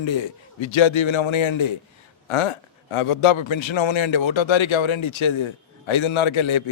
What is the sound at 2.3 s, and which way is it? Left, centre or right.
A man's voice, left.